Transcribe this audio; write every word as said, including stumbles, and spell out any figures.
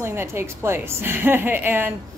That takes place. And